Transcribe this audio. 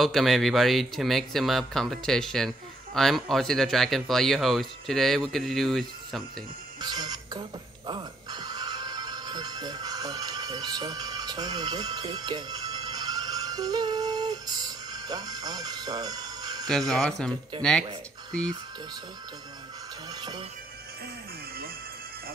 Welcome everybody to Mix 'em Up competition. I'm Ozzy the Dragonfly, your host. Today we're gonna do something. That's awesome. Next, please.